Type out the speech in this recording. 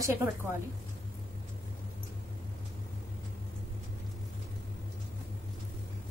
షేప్లో పెట్టుకోవాలి.